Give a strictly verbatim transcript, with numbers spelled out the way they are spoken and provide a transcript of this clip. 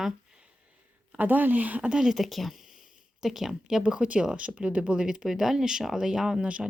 А далі, а далі таке. Таке. Я би хотіла, щоб люди були відповідальніші, але я, на жаль,